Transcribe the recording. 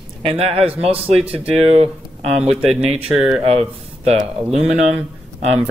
And that has mostly to do with the nature of the aluminum.